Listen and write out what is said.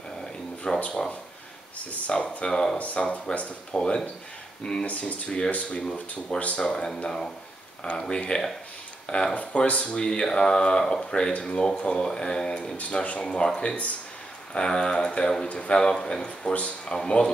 in Wrocław. This is southwest of Poland. Since 2 years we moved to Warsaw and now we're here. Of course, we operate in local and international markets. There we develop, and of course our model.